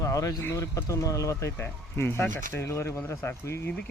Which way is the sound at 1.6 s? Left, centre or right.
Left.